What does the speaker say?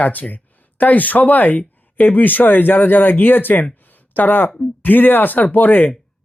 আছে। তাই সবাই এ বিষয়ে যারা যারা গিয়েছেন তারা ফিরে আসার পরে।